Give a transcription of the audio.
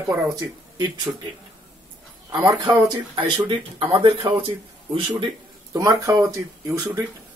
করা উচিত, It should eat. আমার খাওয়া উচিত, I should eat. আমাদের খাওয়া উচিত, We should eat. তোমার খাওয়া উচিত, You should eat.